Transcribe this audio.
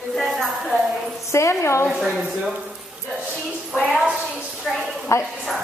Is that not funny? Samuel. Are they training too? She's training.